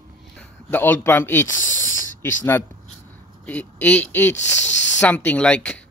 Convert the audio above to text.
The old farm, it's not, it's something like.